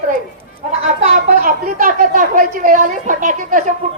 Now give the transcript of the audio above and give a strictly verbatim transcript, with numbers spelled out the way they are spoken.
राहील. पण आता आपण आपली ताकद दाखवायची वेळ आली. फटाके कसे फुटतात.